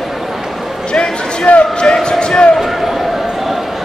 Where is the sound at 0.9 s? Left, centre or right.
Left.